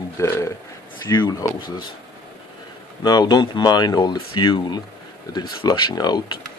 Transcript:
The fuel hoses. Now don't mind all the fuel that it is flushing out.